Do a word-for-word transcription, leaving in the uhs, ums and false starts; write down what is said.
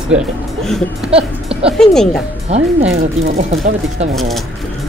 入んないんだ。入んないよ。だって今ご飯食べてきたもの。